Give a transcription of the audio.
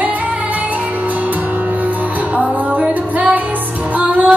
All over the place, all over.